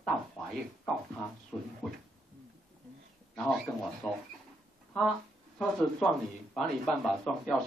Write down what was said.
到法院告他损毁，然后跟我说，他车子撞你，把你办法撞掉。